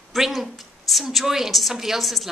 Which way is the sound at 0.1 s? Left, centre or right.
Centre.